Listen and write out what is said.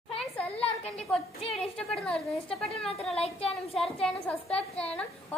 Friends, എല്ലാവർക്കും എന്റെ കൊച്ചു വീഡിയോ ഇഷ്ടപ്പെടുന്നവരുന്നു. ഇഷ്ടപ്പെട്ടാൽ മാത്രം ലൈക്ക് ചെയ്യാനും ഷെയർ ചെയ്യാനും സബ്സ്ക്രൈബ് ചെയ്യണം.